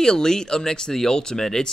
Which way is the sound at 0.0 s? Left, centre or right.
Left.